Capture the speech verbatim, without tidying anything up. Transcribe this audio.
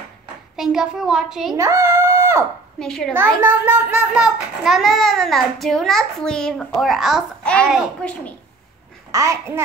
Thank you for watching. No! Make sure to like. No, no, no, no, no, no, no, no, no, no. Do not leave or else I... Hey, don't push me. I, no.